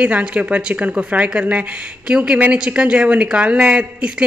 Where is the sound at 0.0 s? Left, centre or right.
Right.